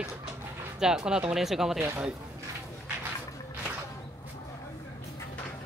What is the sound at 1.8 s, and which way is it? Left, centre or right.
Speech, right.